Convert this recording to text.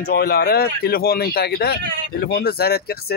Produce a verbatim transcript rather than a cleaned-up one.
Joylari telefonning tagida, telefonda zaryadka qilsa.